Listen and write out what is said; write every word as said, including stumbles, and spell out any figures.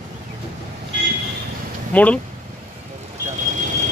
Model?